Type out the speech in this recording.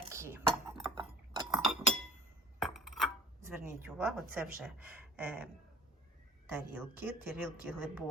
Такі. Зверніть увагу, це вже тарілки глибокі.